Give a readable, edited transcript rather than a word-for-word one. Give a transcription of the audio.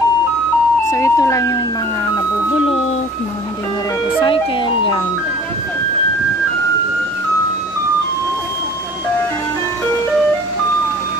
So ito lang yung mga nabubulok, mga hindi na-recycle, yan.